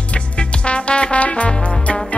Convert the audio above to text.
(no speech)